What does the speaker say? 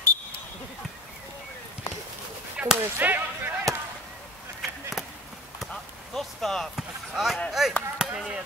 Zostaw! Ej! Nie, nie.